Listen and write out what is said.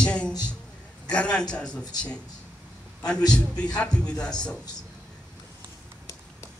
Change, guarantors of change. And we should be happy with ourselves.